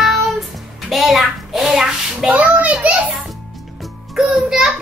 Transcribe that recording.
Bella, Ella, Bella. Oh, it is curled up.